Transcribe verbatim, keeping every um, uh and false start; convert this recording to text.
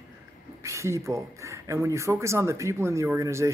People. And when you focus on the people in the organization,